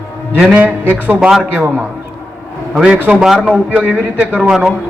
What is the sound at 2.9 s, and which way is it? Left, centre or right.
Speech, right.